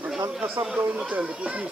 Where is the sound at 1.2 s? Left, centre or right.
Right.